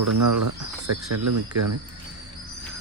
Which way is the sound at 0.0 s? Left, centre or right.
Right.